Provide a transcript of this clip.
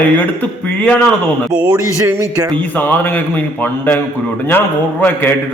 എടുത്ത് പിഴിയാനാണ് തോന്നുന്നത്. Body shaming. ഈ സാധനം കേൾക്കുമ്പോൾ എനിക്ക് പണ്ടേ കുരുവിട്ട് ഞാൻ കുറെ കേട്ടിട്ടുണ്ട്.